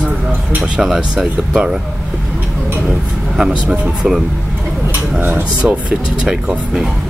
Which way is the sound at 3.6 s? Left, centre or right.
Right.